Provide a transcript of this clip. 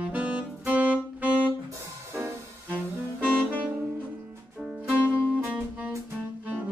(no speech)